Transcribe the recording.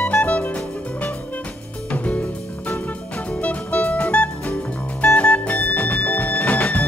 (no speech)